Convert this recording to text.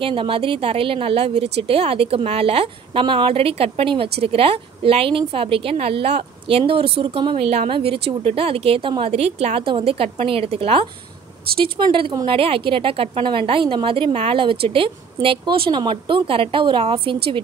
இந்த மாதிரி தரையில் நல்லா விரிச்சிட்டு அதுக்கு மேலே நம்ம ஆல்ரெடி கட் பண்ணி வச்சுருக்கிற லைனிங் ஃபேப்ரிக்கை நல்லா எந்த ஒரு சுருக்கமும் இல்லாமல் விரித்து விட்டுட்டு அதுக்கேற்ற மாதிரி கிளாத்தை வந்து கட் பண்ணி எடுத்துக்கலாம். ஸ்டிச் பண்ணுறதுக்கு முன்னாடியே அக்யூரேட்டாக கட் பண்ண வேண்டாம். இந்த மாதிரி மேலே வச்சுட்டு நெக் போர்ஷனை மட்டும் கரெக்டாக ஒரு 1/2 இன்ச்சு.